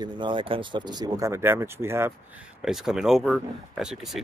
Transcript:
And all that kind of stuff to see what kind of damage we have. It's coming over. As you can see.